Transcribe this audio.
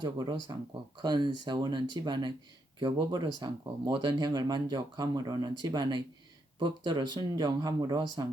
가족으로 삼고 큰 서원은 집안의 교법으로 삼고 모든 행을 만족함으로는 집안의 법도를 순종함으로 삼고.